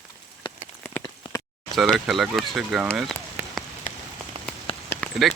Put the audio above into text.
বাচ্চারা খেলা করছে গ্রামের। এটা।